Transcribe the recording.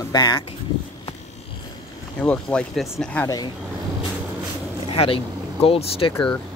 The back, it looked like this, and it had a gold sticker.